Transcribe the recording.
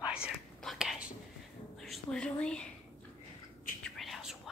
Why is there, look guys, there's literally gingerbread house.